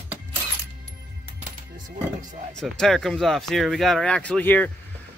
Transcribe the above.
This is what it looks like. So tire comes off here. We got our axle here.